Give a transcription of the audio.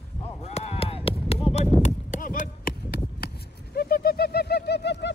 All right. Come on, bud. Come on, bud.